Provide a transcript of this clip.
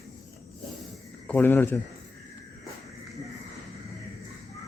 Calling അടിച്ചത്.